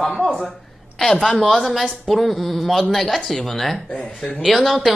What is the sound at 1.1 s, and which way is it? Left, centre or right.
Speech, centre.